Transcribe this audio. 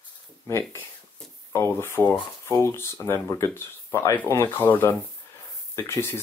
Make all the four folds and then we're good. But I've only coloured in the creases.